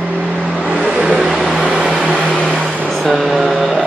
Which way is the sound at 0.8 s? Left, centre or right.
Centre.